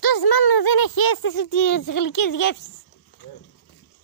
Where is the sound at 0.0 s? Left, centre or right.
Left.